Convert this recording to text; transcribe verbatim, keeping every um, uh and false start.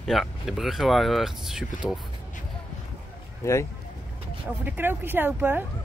Ja, de bruggen waren echt super tof. Jij? Over de krookjes lopen.